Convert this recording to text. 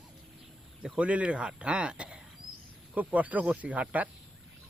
যে খলিলের ঘাট, হ্যাঁ, খুব কষ্ট করছি ঘাটটা।